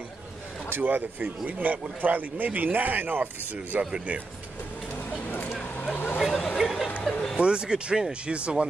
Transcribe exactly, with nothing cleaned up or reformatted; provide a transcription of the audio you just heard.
Two other people. We met with probably maybe nine officers up in there. Well, this is Katrina. She's the one.